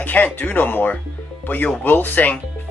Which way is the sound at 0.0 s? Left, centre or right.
Left.